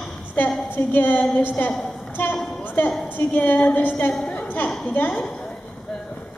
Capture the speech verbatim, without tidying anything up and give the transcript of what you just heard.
Step together, step, tap, step together, step, tap. You got it?